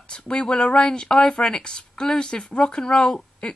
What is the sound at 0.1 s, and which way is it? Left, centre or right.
Speech, left.